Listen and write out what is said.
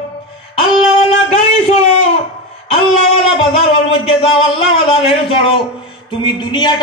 আল্লাহওয়ালা গাড়ি চড়ো, আল্লাহওয়ালা বাজারর মধ্যে যাও, আল্লাহওয়ালা রেল চড়ো। তুমি দুনিয়াটা।